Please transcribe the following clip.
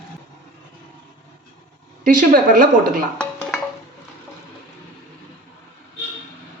Tissue பேப்பரில் போட்டுக்கலாம்.